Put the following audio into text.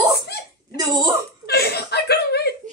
No. I couldn't wait.